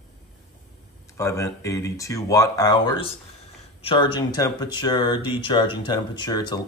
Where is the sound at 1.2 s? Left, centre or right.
Centre.